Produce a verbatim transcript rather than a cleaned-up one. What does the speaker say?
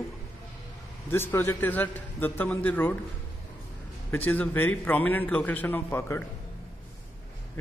This project is at Datta Mandir Road, which is a very prominent location of Wakad.